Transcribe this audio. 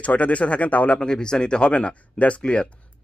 6টা দেশে থাকেন তাহলে আপনাকে ভিসা নিতে হবে না, that's clear.